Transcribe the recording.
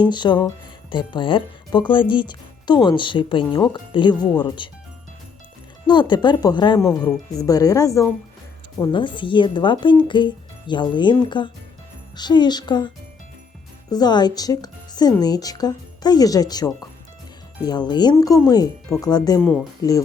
Іншого. Тепер покладіть тонший пеньок ліворуч. Ну а тепер пограємо в гру «Збери разом». У нас є два пеньки – ялинка, шишка, зайчик, синичка та їжачок. Ялинку ми покладемо ліворуч.